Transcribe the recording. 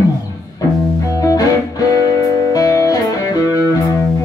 (no speech)